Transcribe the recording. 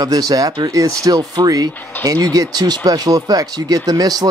Of this app, it is still free, and you get two special effects. You get the